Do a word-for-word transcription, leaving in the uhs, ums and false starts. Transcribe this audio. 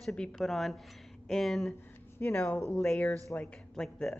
To be put on in, you know, layers like, like this.